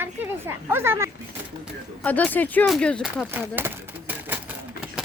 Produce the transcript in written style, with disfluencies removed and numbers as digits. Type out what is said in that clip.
Arkadaşlar o zaman Ada seçiyor gözü kapalı.